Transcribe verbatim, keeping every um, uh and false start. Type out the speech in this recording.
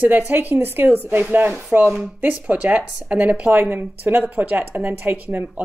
So they're taking the skills that they've learned from this project and then applying them to another project and then taking them on.